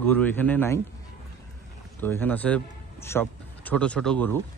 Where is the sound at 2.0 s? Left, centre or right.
Centre.